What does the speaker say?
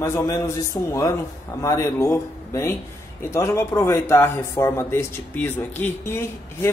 Mais ou menos isso um ano, amarelou bem. Então já vou aproveitar a reforma deste piso aqui e